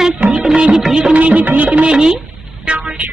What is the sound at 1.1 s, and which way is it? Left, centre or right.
Music, right.